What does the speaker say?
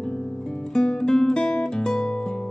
(no speech)